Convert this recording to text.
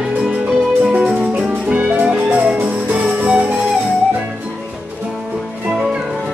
(no speech)